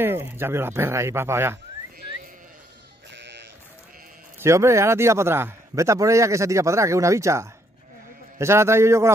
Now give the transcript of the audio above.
Ya vio la perra ahí, papá, ya. Sí, hombre, ahora tira para atrás. Vete a por ella que se tira para atrás, que es una bicha. Esa la traigo yo con la